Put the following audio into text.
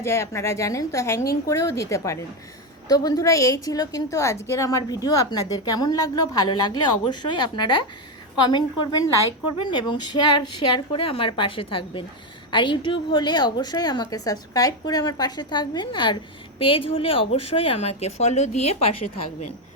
যায় আপনারা জানেন, তো হ্যাঙ্গিং করেও দিতে পারেন। তো বন্ধুরা, এই ছিল কিন্তু আজকের আমার ভিডিও। আপনাদের কেমন লাগলো? ভালো লাগলে অবশ্যই আপনারা কমেন্ট করবেন, লাইক করবেন এবং শেয়ার করে আমার পাশে থাকবেন। আর ইউটিউব হলে অবশ্যই আমাকে সাবস্ক্রাইব করে আমার পাশে থাকবেন, আর পেজ হলে অবশ্যই আমাকে ফলো দিয়ে পাশে থাকবেন।